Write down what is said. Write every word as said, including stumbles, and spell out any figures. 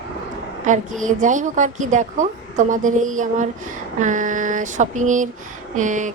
আর কি। যাই হোক আর কি, দেখো তোমাদের এই আমার শপিংয়ের।